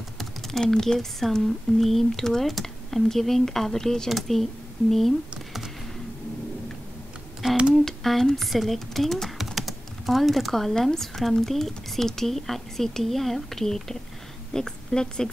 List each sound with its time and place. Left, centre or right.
0.2 s speech: centre
7.7 s speech: centre
9.4 s typing: centre
10.7 s a woman's voice: centre